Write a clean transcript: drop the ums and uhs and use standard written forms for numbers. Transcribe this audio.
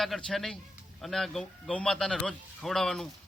આગળ છે નહીં અને આ ગૌમાતાને રોજ ખવડાવવાનું.